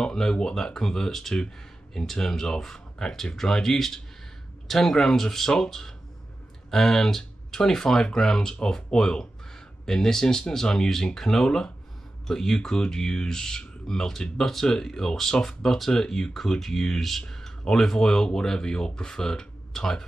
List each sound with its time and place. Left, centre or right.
0.0 s speech: centre